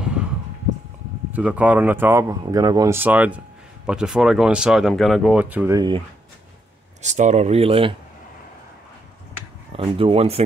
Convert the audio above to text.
To the car on the top. I'm gonna go inside, but before I go inside, I'm gonna go to the starter relay and do one thing.